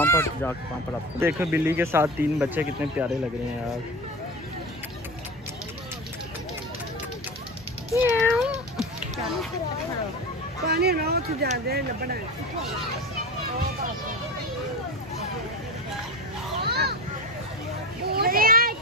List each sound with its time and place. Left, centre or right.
0.0 s speech: centre
1.2 s speech: centre
7.9 s cat: centre
10.6 s speech: right
16.6 s children playing: right
18.1 s children playing: right